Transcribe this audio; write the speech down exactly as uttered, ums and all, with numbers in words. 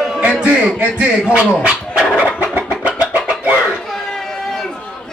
And dig, and dig, hold on. Word.